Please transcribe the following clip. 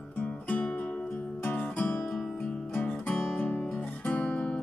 (no speech)